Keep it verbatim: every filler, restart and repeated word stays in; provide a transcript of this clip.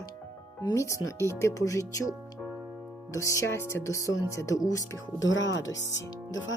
міцно і йти по життю до щастя, до сонця, до успіху, до радості, до.